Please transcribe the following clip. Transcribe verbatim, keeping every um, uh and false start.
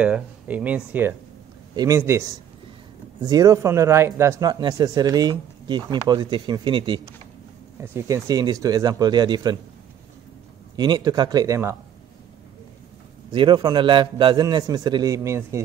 It means here. It means this. Zero from the right does not necessarily give me positive infinity. As you can see in these two examples, they are different. You need to calculate them out. Zero from the left doesn't necessarily mean